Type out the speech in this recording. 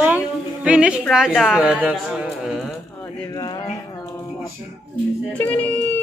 Finished product. Product. Oh, di ba? Oh. Tingnan.